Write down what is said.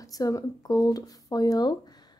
Some gold foil.